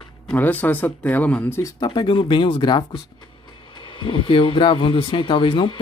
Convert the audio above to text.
Olha só essa tela, mano. Não sei se tá pegando bem os gráficos, porque eu gravando assim, aí talvez não